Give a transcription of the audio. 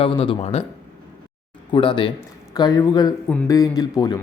വുന്നതുമാണ്. കൂടാതെ കഴിവുകൾ ഉണ്ട് എങ്കിൽ പോലും.